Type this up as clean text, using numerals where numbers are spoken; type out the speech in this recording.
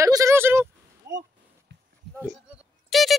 Ça joue, ça joue, ça joue.